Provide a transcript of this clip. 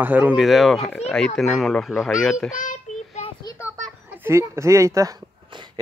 Hacer un video, ahí tenemos los ayotes. Sí, sí, ahí está.